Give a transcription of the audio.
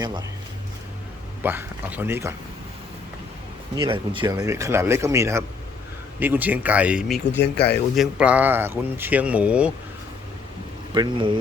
อร่อย ป่ะเอาเท่านี้ก่อน นี่อะไรกุนเชียงอะไรขนาดเล็กก็มีนะครับ นี่กุนเชียงไก่ มีกุนเชียงไก่กุนเชียงปลากุนเชียงหมู เป็นหมู